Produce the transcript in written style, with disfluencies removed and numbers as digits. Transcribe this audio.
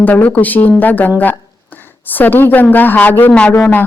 ಎಂದಳು ಖುಷಿಯಿಂದ ಗಂಗಾ. ಸರಿ ಗಂಗಾ, ಹಾಗೆ ಮಾಡೋಣ.